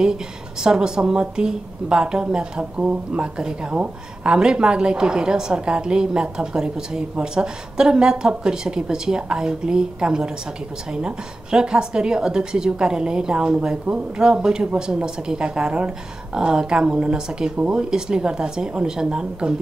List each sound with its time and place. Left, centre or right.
0.7 s a woman's voice: centre